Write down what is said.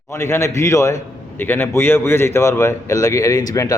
এখন এখানে ভিড় হয়, এখানে বইয়া বইয়া যাইতে পারবে, এর লাগে অ্যারেঞ্জমেন্ট।